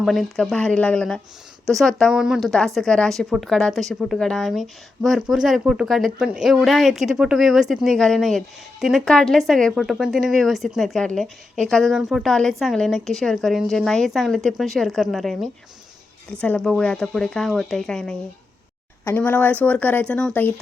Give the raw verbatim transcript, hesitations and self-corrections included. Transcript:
पण इतका भारी लागला ना. तो स्वतः म्हणून म्हणत होता, असं करा, असे फोटो काढा, तसे फोटो काढा. आम्ही भरपूर सारे फोटो काढलेत, पण एवढे आहेत की ते फोटो व्यवस्थित निघाले नाही आहेत. तिनं काढले सगळे फोटो, पण तिने व्यवस्थित नाहीत काढले. एखादा दोन फोटो आले चांगले, नक्की शेअर करेन. जे नाही चांगले ते पण शेअर करणार आहे मी. तर चला बघूया आता पुढे काय होतं आहे काय नाही. आणि मला व्हॉइस ओव्हर करायचं नव्हता.